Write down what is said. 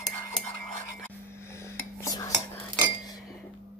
It smells so good.